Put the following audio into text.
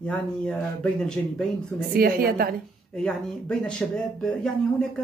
يعني بين الجانبين ثنائية. سياحية تعني؟ يعني بين الشباب، يعني هناك.